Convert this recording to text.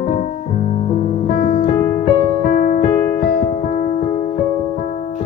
(no speech)